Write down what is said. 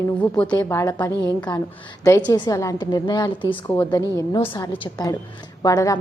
నువ్వు పోతే వాళ్ళ పని ఏం కాను. దయచేసి అలాంటి నిర్ణయాలు తీసుకోవద్దని ఎన్నోసార్లు చెప్పాడు. వాడలా.